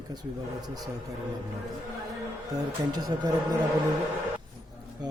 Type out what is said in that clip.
विकास विभागाचं सहकार्य लाभलं होतं, तर त्यांच्या सहकार्यातनं राबवलेलं.